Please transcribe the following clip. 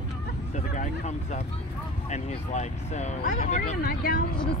So the guy comes up and he's like, so I'm already in a nightgown with a